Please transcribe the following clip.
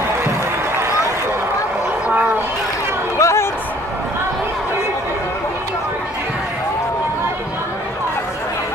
What?